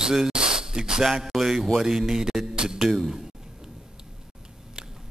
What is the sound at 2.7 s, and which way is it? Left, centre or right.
Speech, centre.